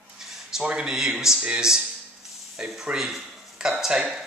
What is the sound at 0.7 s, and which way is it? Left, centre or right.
A man's voice, centre.